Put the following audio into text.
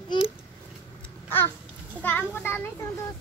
Ah, tagaan ko na isang dos.